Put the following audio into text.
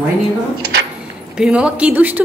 ভীমামা কি দুষ্টু।